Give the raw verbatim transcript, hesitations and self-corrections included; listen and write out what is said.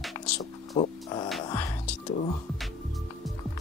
So, oh, ah, macam tu.